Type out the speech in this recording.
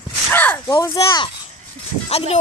What was that? I can do.